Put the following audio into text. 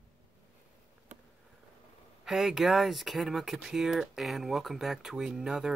Hey guys, Ken Mudkip here, and welcome back to another